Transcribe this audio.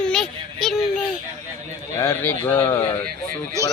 Very good, super.